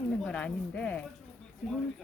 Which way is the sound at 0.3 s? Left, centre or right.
Left.